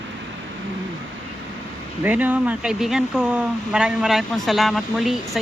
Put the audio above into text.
Bueno, mga kaibigan ko, maraming maraming pong salamat muli sa